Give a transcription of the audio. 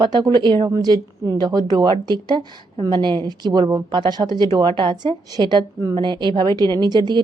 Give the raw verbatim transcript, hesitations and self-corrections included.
পাতাগুলো এরকম যে দেখো ডোয়ার দিকটা, মানে কি বলবো, পাতার সাথে যে ডোয়াটা আছে সেটা মানে এইভাবে টেনে নিচের দিকে।